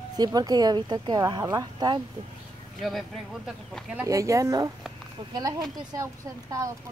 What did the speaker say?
Sí, porque yo he visto que baja bastante. Yo me pregunto que por qué la gente Y ella no. ¿Por qué la gente se ha ausentado?